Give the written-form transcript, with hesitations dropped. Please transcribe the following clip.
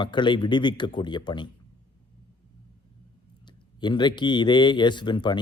மக்களை விடுவிக்கக்கூடிய பணி. இன்றைக்கு இதே இயேசுவின் பணி.